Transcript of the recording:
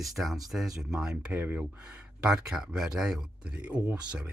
It's downstairs with my Imperial Badcat Red Ale that it also